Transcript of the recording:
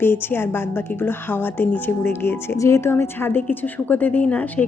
পেয়েছি, আর বাদ বাকিগুলো হাওয়াতে নিচে উড়ে গিয়েছে। যেহেতু আমি ছাদে কিছু শুকোতে দিই না, সেই